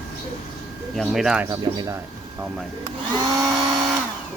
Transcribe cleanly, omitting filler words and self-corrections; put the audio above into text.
ยังไม่ได้ครับยังไม่ได้เอาใหม่